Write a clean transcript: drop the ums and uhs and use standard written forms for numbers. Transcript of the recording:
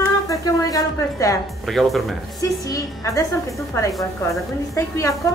Perché è un regalo per te. Un regalo per me? Sì, adesso anche tu farai qualcosa, quindi stai qui a.